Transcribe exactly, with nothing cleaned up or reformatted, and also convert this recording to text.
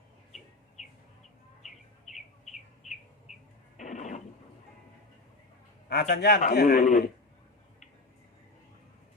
อาสัญญาณคือหายไป